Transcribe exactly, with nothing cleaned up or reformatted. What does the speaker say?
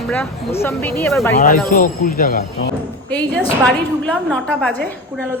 আমরা মুসাম্বি নিয়ে এবার বাড়ি পালাবো। আড়াইশো কুড়ি টাকা। এই জাস্ট বাড়ি ঢুকলাম, নটা বাজে। কুণাল।